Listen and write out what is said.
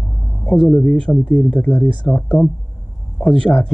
Az a lövés, amit érintetlen részre adtam, az is át.